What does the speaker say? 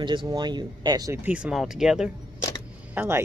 Just one, you actually piece them all together. I like.